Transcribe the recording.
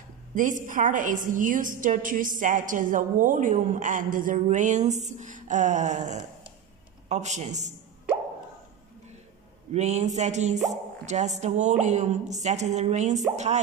This part is used to set the volume and the rings options. Ring settings, adjust the volume, set the ring type.